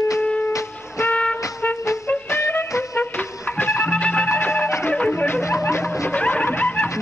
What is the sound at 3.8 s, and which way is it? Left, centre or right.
Music, centre.